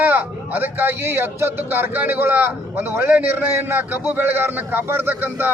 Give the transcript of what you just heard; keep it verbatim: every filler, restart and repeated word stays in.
ಅದಕ್ಕಾಗಿ ಎಚ್ಚೆತ್ತು ಕಾರ್ಖಾನೆಗಳ ಒಂದು ಒಳ್ಳೆ ನಿರ್ಣಯನ್ನ ಕಬ್ಬು ಬೆಳೆಗಾರನ ಕಾಪಾಡ್ತಕ್ಕಂಥ.